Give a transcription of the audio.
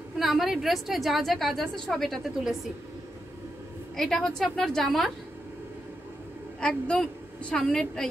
মানে আমার এই ড্রেসটায় যা যা কাজ আছে সব এটাতে তুলেছি। এটা হচ্ছে আপনার জামার একদম সামনের।